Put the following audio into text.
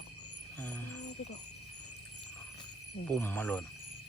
ปุ่มมาโลด